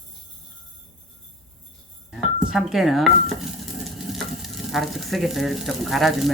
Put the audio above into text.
참깨는 바로 즉석에서 이렇게 조금 갈아주면.